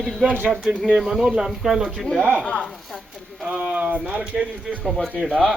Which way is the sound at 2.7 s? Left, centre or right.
Centre.